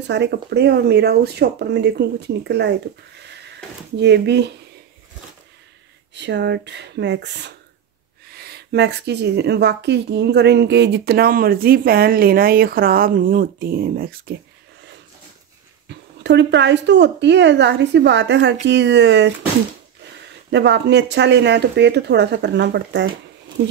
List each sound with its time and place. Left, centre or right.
0.0 s speech: right
4.0 s speech: right
6.1 s speech: right
15.9 s speech: right
20.5 s speech: right